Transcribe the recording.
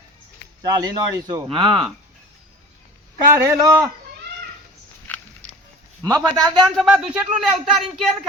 40 નો 250. હા. કાઢેલો. મફત આ દેવાનું છે બધું, કેટલું લે ઉતારીને કે.